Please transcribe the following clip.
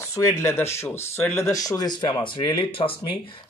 Suede leather shoes. Suede leather shoes is famous, really, trust me.